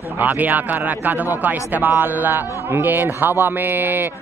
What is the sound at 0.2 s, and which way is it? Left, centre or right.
A man's voice, right.